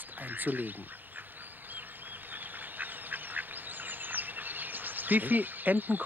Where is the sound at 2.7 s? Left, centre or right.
Right.